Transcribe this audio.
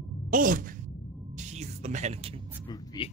Oh! Jesus, the mannequin spooked me.